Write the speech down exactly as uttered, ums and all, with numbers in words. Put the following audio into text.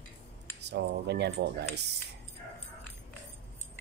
So, ganyan po guys.